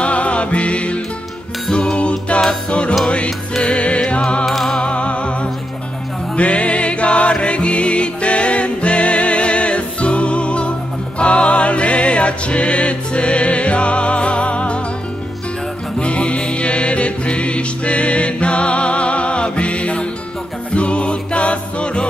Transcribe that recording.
Nabil, zutaz oroitzean. Negar egiten dezu ale atxetzean. Ni ere triste nabil, zutaz.